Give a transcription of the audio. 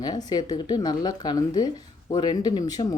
சேர்த்துக்கிட்டு நல்லா கலந்து ஒரு 2 நிமிஷம்.